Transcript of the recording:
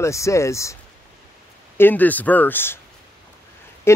Says in this verse,